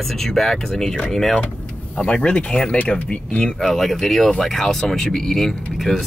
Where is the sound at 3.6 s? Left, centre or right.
Centre.